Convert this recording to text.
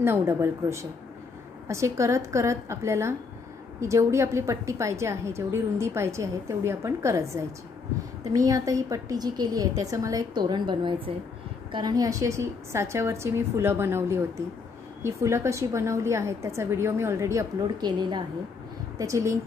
9 double crochet. असे करत करत आपल्याला ही जेवढी आपली पट्टी पाहिजे आहे, जेवढी रुंदी पाहिजे आहे तेवढी आपण करत जायची. तर मी आता ही पट्टी जी केली आहे त्याचं मला एक तोरण बनवायचं आहे, कारण ही अशी अशी साच्यावरची मी फुलं बनवली होती. ही फुलं कशी बनवली आहेत त्याचा व्हिडिओ मी ऑलरेडी अपलोड केलेला आहे, त्याची लिंक.